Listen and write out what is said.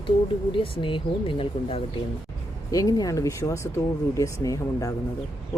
കൂടിയ സ്നേഹവും നിങ്ങൾക്കുണ്ടാകട്ടെ എന്ന്. എങ്ങനെയാണ് വിശ്വാസത്തോടുകൂടിയ സ്നേഹമുണ്ടാകുന്നത്?